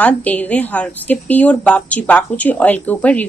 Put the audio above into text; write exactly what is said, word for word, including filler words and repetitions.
दिए हुए हर्ब्स के प्योर बाबची बाकुची ऑयल के ऊपर।